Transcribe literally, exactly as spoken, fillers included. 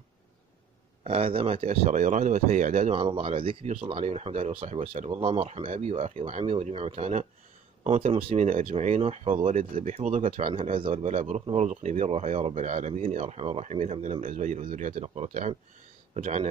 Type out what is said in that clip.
هذا ما تيسر إرادة وتهيأ إعداده، وعلى الله على ذكري، وصلى عليه والحمد لله وصحبه وسلم. اللهم ارحم أبي وأخي وعمي وجميع موتانا وموتى المسلمين أجمعين، واحفظ والدتي بحفظك، وادفع عنها الأذى والبلاء بركن، وارزقني برها يا رب العالمين يا أرحم الراحمين. هب لنا من أزواجنا وذرياتنا قرة أعين واجعلنا.